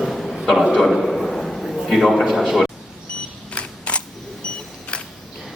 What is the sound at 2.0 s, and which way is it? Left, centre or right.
Speech, centre.